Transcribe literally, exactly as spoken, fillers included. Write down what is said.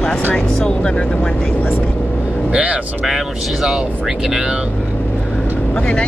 Last night sold under the one day listing. Yeah, so man, when she's all freaking out. Okay, now.